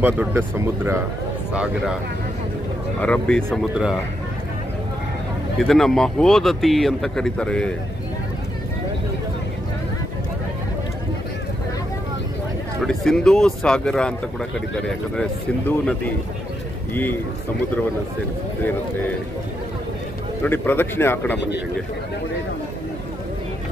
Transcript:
ದೊಡ್ಡ ಸಮುದ್ರ, ಸಾಗರ, ಅರಬ್ಬಿ ಸಮುದ್ರ. ಇದನ್ನ ಮಹೋದತಿ ಅಂತ ಕರೀತಾರೆ. ನೋಡಿ, ಸಿಂಧೂ ಸಾಗರ ಅಂತ ಕೂಡ ಕರೀತಾರೆ. ಯಾಕಂದ್ರೆ ಸಿಂಧೂ ನದಿ ಈ ಸಮುದ್ರವನ್ನು ಸೇರುತ್ತೆ. ನೋಡಿ, ಪ್ರದಕ್ಷಿಣೆ ಹಾಕೋಣ ಬನ್ನಿ ಹಂಗೆ.